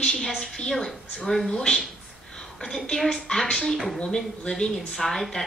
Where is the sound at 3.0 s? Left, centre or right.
Centre.